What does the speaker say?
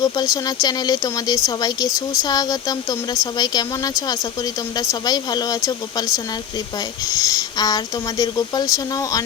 গোপাল সোনার চ্যানেলে তোমাদের সবাইকে সুস্বাগতম। তোমরা সবাই কেমন আছো? আশা করি তোমরা সবাই ভালো আছো গোপাল সোনার কৃপায়। আর তোমাদের গোপাল সোনাও।